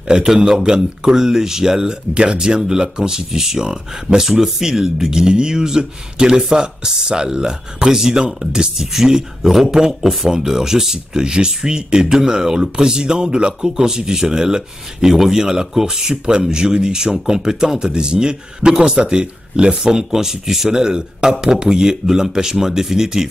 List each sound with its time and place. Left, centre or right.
0.1 s speech: centre